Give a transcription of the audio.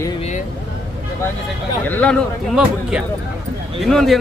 ದೇವಿ ಎಲ್ಲನೂ ತುಂಬ ಮುಖ್ಯ. ಇನ್ನೊಂದು.